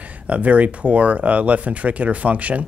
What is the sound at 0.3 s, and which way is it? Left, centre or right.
Speech, right.